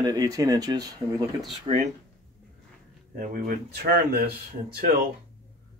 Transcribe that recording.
At 18 inches, and we look at the screen, and we would turn this until